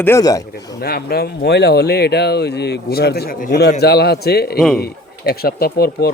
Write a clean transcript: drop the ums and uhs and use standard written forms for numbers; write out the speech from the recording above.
দেওয়া যায় না, আমরা ময়লা হলে এটা ওই যে গুনার জাল আছে, এই এক সপ্তাহ পর পর।